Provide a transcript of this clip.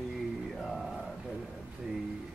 The